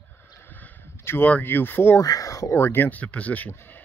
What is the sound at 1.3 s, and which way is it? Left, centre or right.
Speech, left.